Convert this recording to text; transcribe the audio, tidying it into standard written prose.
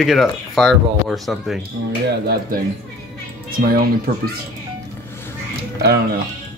To get a fireball or something. Oh yeah, that thing. It's my only purpose. I don't know.